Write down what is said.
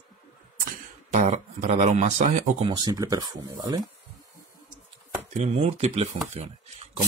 Para dar un masaje o como simple perfume, ¿vale? Tiene múltiples funciones.